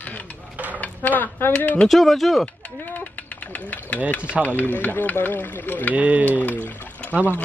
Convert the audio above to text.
မချို မချို။ ချစ်ချလာလေး။ မမ။